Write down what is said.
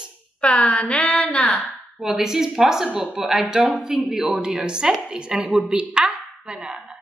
Banana. Well, this is possible, but I don't think the audio said this, and it would be a banana.